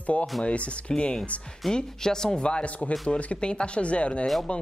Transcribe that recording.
Forma esses clientes. E já são várias corretoras que têm taxa zero, né? É o